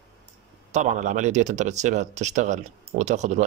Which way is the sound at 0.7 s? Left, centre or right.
Right.